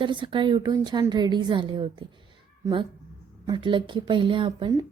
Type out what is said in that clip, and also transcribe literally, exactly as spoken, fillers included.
तर सकाळी उठून छान रेडी झाले होते. मग म्हटलं की पहिले आपण.